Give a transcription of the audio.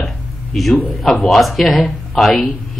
You. अब was क्या है? आई।